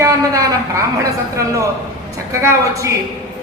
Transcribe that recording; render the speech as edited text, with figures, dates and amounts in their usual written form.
అన్నదానం బ్రాహ్మణ సత్రంలో చక్కగా వచ్చి.